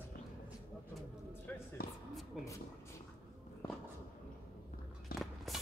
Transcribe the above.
6-7.